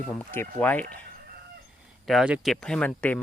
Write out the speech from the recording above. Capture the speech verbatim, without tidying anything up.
ผมเก็บไว้ เดี๋ยวจะเก็บให้มันเต็ม